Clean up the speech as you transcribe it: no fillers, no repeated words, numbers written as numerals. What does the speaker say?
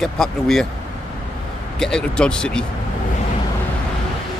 Get packed away. Get out of Dodge City.